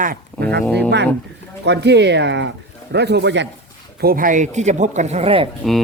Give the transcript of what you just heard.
นะครับในบ้านก่อนที่ ร้อยโทประหยัดโพไพที่จะพบกันครั้งแรก